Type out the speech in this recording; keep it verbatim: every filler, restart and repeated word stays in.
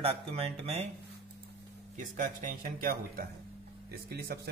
Document में किसका extension क्या होता है। इसके लिए सबसे।